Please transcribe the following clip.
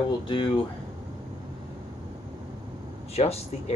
Will do just the